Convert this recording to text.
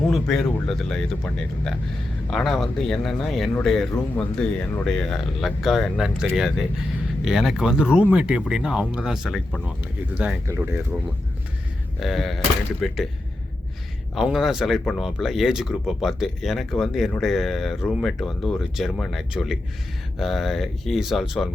3 பேர் உள்ளதில் இது பண்ணியிருந்தேன். ஆனால் வந்து என்னென்னா, என்னுடைய ரூம் வந்து என்னுடைய லக்கா என்னன்னு தெரியாது, எனக்கு வந்து ரூம்மேட் எப்படின்னா அவங்க தான் செலக்ட் பண்ணுவாங்க. இதுதான் எங்களுடைய ரூமு, 2 பெட்டு. அவங்க தான் செலக்ட் பண்ணுவாப்புல ஏஜ் குரூப்பை பார்த்து. எனக்கு வந்து என்னுடைய ரூம்மேட் வந்து ஒரு German actually. He is also.